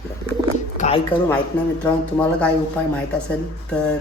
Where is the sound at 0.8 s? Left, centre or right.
Left.